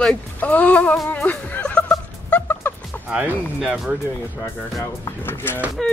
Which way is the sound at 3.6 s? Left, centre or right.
Centre.